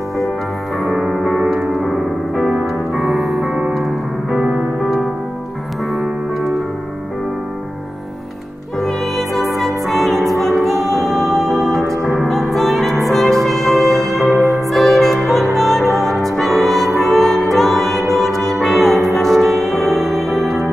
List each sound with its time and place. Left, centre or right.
0.7 s music: centre
4.4 s music: centre
8.7 s music: centre